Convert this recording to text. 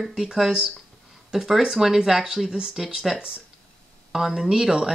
Because the first one is actually the stitch that's on the needle.